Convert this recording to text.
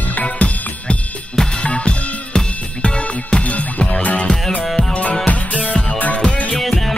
More than ever, hour after hour, work is never.